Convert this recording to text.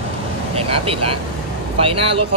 เห็นไหมติดละ ไฟหน้ารถเขา